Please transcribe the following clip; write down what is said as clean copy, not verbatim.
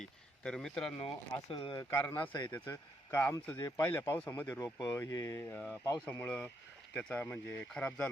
तर मित्रांनो, असं कारण असं आहे त्याचं का आमचं जे पहिल्या पावसामध्ये रोप हे पावसामुळं त्याचा म्हणजे खराब झालं.